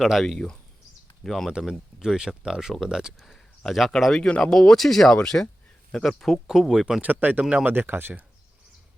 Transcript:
આવી ગયો. જો આમાં તમે જોઈ શકતા હશો કદાચ, આ ઝાકળ આવી ગયો ને. આ બહુ ઓછી છે આ વર્ષે, નકર ફૂગ ખૂબ હોય, પણ છતાંય તમને આમાં દેખાશે.